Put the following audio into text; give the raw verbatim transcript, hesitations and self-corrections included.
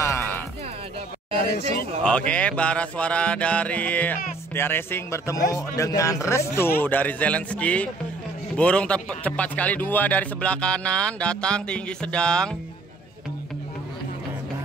Oke, bara suara dari Setia Racing bertemu dengan Restu dari Zelensky. Burung cepat sekali, dua dari sebelah kanan, datang tinggi sedang.